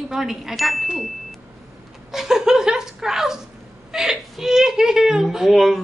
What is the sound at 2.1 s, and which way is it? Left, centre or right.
Chuckle, centre.